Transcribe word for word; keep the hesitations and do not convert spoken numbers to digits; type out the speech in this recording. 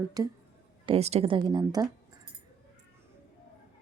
టేస్ట్కి తగినంత.